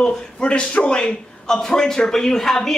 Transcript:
For destroying a printer, but you have me.